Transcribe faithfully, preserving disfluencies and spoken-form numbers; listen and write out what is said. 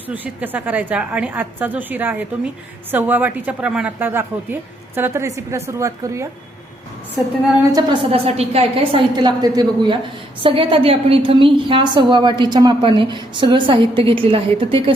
लुसलुशीत कसा करायचा आणि आजचा जो शिरा आहे तो मी सव्वा वाटीच्या प्रमाणातला दाखवते. चला तर रेसिपीला सुरुवात करूया. सत्यनारायणाच्या प्रसादासाठी काय काय साहित्य लागते ते बघूया. सगळ्यात आधी आपण इथं मी ह्या सव्वा वाटीच्या मापाने सगळं साहित्य घेतलेलं आहे, तर ते कसं.